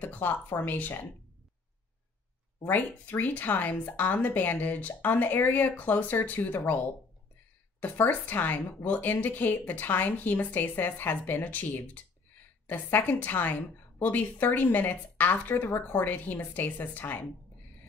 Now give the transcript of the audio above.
The clot formation. Write 3 times on the bandage on the area closer to the roll. The first time will indicate the time hemostasis has been achieved. The second time will be 30 minutes after the recorded hemostasis time.